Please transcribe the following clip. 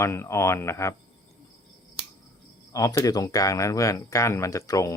On นะครับ off จะอยู่ตรงกลางนั้นเพื่อนก้านมันจะตรง